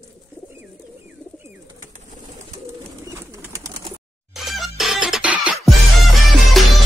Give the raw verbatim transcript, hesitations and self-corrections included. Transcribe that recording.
(no speech)